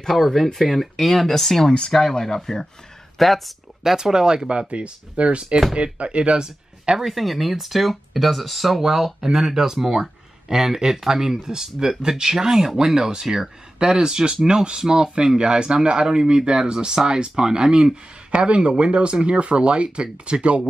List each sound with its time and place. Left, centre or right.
0.1 s speech: centre
1.9 s speech: centre
3.2 s speech: centre
3.8 s speech: centre
4.5 s speech: right
6.4 s speech: right
7.1 s speech: centre; by 20.6 s right